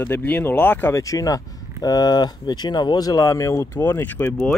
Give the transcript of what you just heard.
Debljinu laka, većina vozila vam je u tvorničkoj boji.